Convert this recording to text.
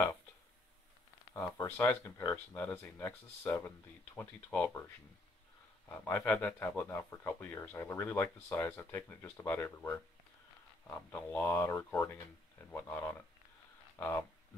Left, for size comparison, that is a Nexus 7, the 2012 version. I've had that tablet now for a couple years. I really like the size. I've taken it just about everywhere. Done a lot of recording and whatnot on it.